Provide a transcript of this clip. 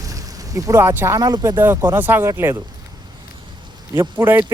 ఇప్పుడు ఆ ఛానల్ పెద్దగా కొనసాగట్లేదు. ఎప్పుడైతే